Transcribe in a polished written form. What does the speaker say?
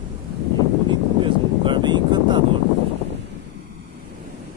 Bem bonito mesmo, um lugar bem encantador.